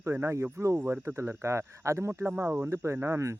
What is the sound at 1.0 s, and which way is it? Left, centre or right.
Speech, right.